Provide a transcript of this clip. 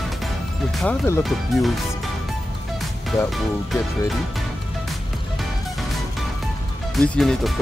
We have a lot of builds that will get ready. This unit, of